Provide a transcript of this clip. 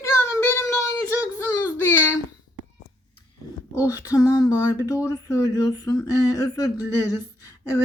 Diyorum benimle oynayacaksınız diye. Of tamam Barbie, doğru söylüyorsun. Özür dileriz. Evet.